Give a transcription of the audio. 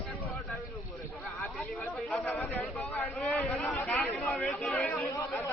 કાંકરા વેચી વેચી.